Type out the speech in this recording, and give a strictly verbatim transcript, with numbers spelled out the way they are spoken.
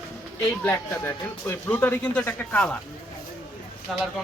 এই ব্ল্যাকটা দেখেন, ওই ব্লুটারই কিন্তু এটা একটা কালার কালার।